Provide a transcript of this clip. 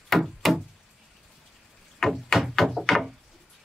(no speech)